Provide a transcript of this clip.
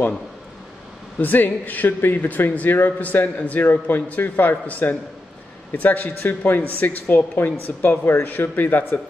The zinc should be between 0% and 0.25%. It's actually 2.64 points above where it should be. That's a